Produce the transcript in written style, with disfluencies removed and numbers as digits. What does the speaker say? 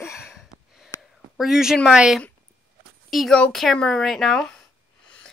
We're using my Ego camera right now.